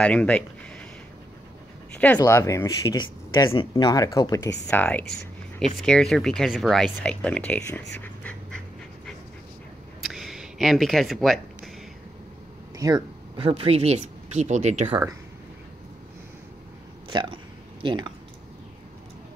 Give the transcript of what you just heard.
Him, but she does love him. She just doesn't know how to cope with his size. It scares her because of her eyesight limitations. And because of what her previous people did to her. So, you know.